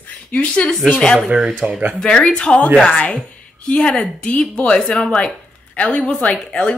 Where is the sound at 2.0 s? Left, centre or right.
Centre.